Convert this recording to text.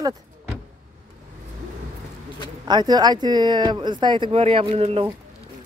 ኣይቲ ስታይ ትግበር ያብሉን ኣለዉ።